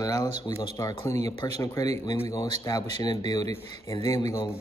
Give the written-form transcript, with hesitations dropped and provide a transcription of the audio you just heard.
We're gonna start cleaning your personal credit, then we're gonna establish it and build it, and then we're gonna